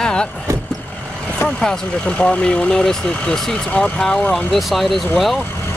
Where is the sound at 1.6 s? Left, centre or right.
Centre.